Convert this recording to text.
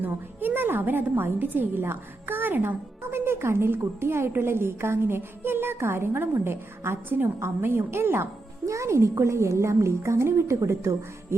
എന്നാൽ അവൻ അത് മൈൻഡ് ചെയ്യില്ല. കാരണം അവന്റെ കണ്ണിൽ കുട്ടിയായിട്ടുള്ള ലീകാങ്ങിന് എല്ലാ കാര്യങ്ങളുമുണ്ട്. അച്ഛനും അമ്മയും എല്ലാം. ഞാൻ എനിക്കുള്ള എല്ലാം ലീകാങ്ങിന് വിട്ടുകൊടുത്തു.